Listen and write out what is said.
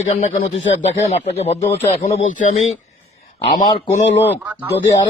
যান না কেন ওসি সাহেব? দেখেন, আপনাকে ভদ্র ভাষায় এখনো বলছি আমি, আমার কোন লোক যদি।